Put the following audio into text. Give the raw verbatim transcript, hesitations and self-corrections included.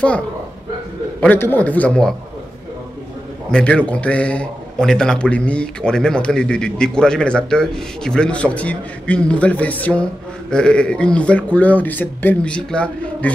Pas. Honnêtement, de vous à moi. Mais bien au contraire, on est dans la polémique, on est même en train de, de, de décourager les acteurs qui voulaient nous sortir une nouvelle version, euh, une nouvelle couleur de cette belle musique-là. De